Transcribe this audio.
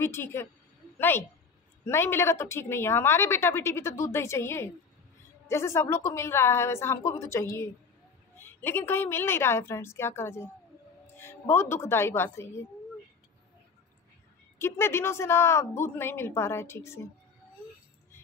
ठीक है। नहीं नहीं मिलेगा तो ठीक नहीं है। हमारे बेटा बेटी भी तो दूध दही चाहिए, जैसे सब लोग को मिल रहा है वैसे हमको भी तो चाहिए, लेकिन कहीं मिल नहीं रहा है फ्रेंड्स, क्या करा जाए। बहुत दुखदाई बात है ये। कितने दिनों से ना दूध नहीं मिल पा रहा है ठीक से।